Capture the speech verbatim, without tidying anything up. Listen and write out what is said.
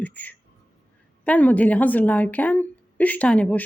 üç. Ben modeli hazırlarken üç tane boş.